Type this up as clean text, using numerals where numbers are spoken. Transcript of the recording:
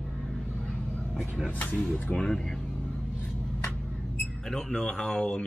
I cannot see what's going on here. I don't know how I'm